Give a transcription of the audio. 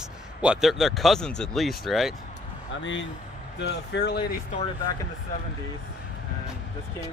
What, they're cousins at least, right? I mean, the Fairlady started back in the 70s, and this came